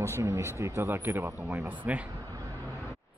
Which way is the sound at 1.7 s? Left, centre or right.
Right.